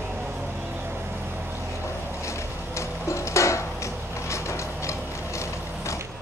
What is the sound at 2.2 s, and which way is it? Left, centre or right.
Music, left.